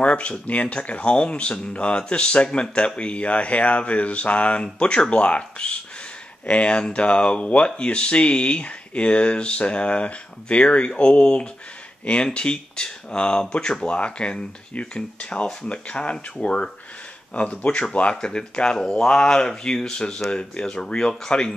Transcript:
Arps with Nantucket Homes, and this segment that we have is on butcher blocks. And what you see is a very old antiqued butcher block, and you can tell from the contour of the butcher block that it got a lot of use as a real cutting